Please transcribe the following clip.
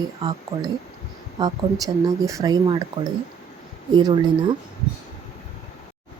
ಹಾಕ್ಕೊಳ್ಳಿ. ಹಾಕ್ಕೊಂಡು ಚೆನ್ನಾಗಿ ಫ್ರೈ ಮಾಡ್ಕೊಳ್ಳಿ ಈರುಳ್ಳಿನ.